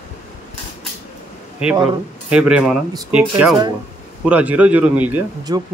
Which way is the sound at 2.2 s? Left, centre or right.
Centre.